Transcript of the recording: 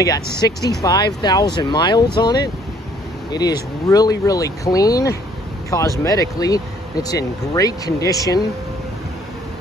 Got 65,000 miles on it. It is really, really clean cosmetically. It's in great condition.